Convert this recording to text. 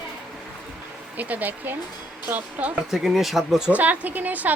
এটা দেখেন crop top. থেকে নিয়ে 7 বছর। 4 থেকে নিয়ে 7।